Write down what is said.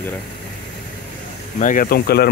लग रहा है। मैं कहता हूँ कलर।